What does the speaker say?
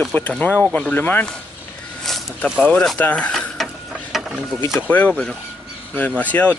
Puestos nuevos con Rulemán. La tapadora está en un poquito de juego, pero no demasiado.